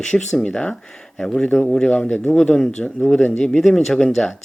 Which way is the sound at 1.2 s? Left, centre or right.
Centre.